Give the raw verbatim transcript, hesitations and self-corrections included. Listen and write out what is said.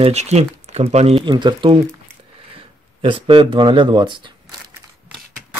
Очки компании Intertool эс пэ два ноль двадцать.